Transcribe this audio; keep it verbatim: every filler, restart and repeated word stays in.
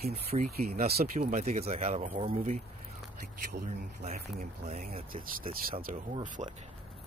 Freaky. Now, some people might think it's like out of a horror movie, like children laughing and playing. It, it's, that sounds like a horror flick.